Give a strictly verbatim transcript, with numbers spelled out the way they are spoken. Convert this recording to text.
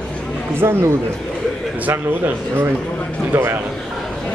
Zanuda. Zanuda? Oi. Duela.